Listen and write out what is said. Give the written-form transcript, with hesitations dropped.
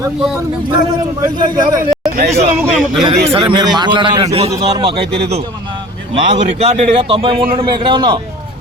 సరే, మీరు మాట్లాడకండి. మాకైతే తెలీదు. మాకు రికార్డెడ్ గా 93 నుండి మేము ఇక్కడే ఉన్నాం.